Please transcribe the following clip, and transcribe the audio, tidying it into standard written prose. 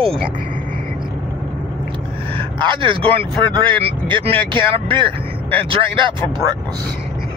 Over. I just go in the refrigerator and get me a can of beer and drink that for breakfast.